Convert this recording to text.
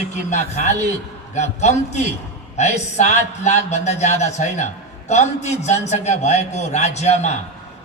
सिक्किममा खालि कम्ती है 7 लाख भन्दा ज्यादा छैन, कम्ती जनसङ्ख्या भएको राज्यमा।